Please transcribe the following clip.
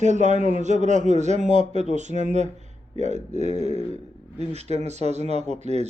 Tel de aynı olunca bırakıyoruz. Hem muhabbet olsun hem de ya, bir müşterinin sazını akortlayacağız.